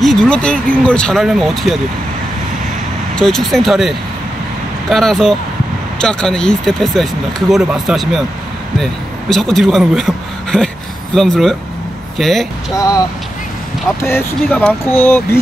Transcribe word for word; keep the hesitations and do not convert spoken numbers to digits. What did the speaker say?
이 눌러 때리는 걸 잘하려면 어떻게 해야 돼요? 저희 축생탈에 깔아서 쫙 가는 인스텝 패스가 있습니다. 그거를 마스터하시면, 네. 왜 자꾸 뒤로 가는 거예요? 부담스러워요? 오케이. 자, 앞에 수비가 많고.